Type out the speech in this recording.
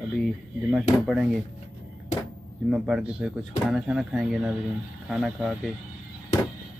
अभी जुम्मा शुम्मा पढ़ेंगे, जुम्मा पढ़ के फिर कुछ खाना शाना खाएंगे नाज़रीन। खाना खा के।